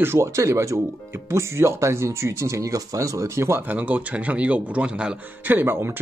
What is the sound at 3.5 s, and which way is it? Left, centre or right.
Speech, right.